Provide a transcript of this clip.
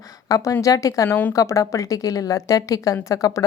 आपण ज्या ठिकाणाहून कपडा पलटी केलेला त्या ठिकाणचा कपडा.